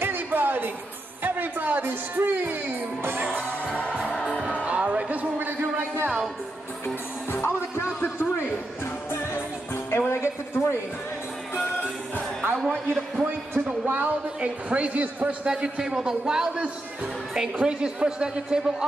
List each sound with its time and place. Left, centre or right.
0.0 s music: right
1.2 s speech: right
3.9 s music: right
5.6 s speech: right
7.4 s music: left
8.0 s a sound: left
9.1 s music: left
9.8 s music: left
12.9 s a sound: right
13.8 s a man's voice: right
15.4 s a man's voice: centre